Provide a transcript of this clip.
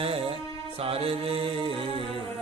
सारे रे।